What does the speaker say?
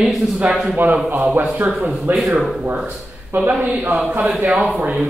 This is actually one of West Churchman's later works, but let me cut it down for you.